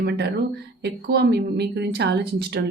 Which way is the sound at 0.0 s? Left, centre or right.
Right.